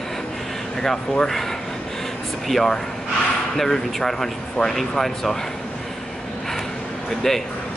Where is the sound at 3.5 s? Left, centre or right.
Centre.